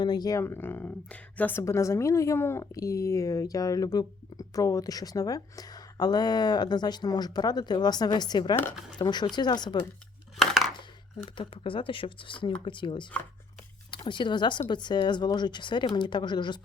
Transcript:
Мене є засоби на заміну йому, і я люблю пробувати щось нове, але однозначно можу порадити, власне, весь цей бренд, тому що ці засоби, як би так показати, щоб це все не укатилось. Оці два засоби — це зволожуюча серія, мені також дуже.